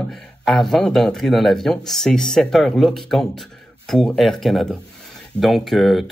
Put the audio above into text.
Avant d'entrer dans l'avion, c'est cette heure-là qui compte pour Air Canada. Donc,